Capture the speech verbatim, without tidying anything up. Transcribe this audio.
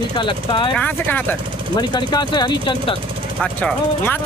का लगता है। कहाँ से कहाँ तक? मणिकर्णिका से हरिचंद तक। अच्छा, मात्र।